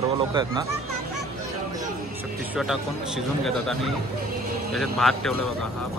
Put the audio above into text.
सर्व लोक आहेत ना, असं पिशव्या टाकून शिजून घेतात आणि त्याच्यात भात ठेवलं बघा हा.